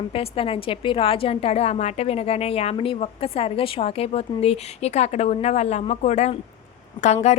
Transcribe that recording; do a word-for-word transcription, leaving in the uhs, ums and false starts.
చంపేస్తానని చెప్పి రాజు అంటాడు. ఆ మాట వినగానే యామిని ఒక్కసారిగా షాక్ అయిపోతుంది. ఇక అక్కడ ఉన్న వాళ్ళ అమ్మ కూడా కంగారు.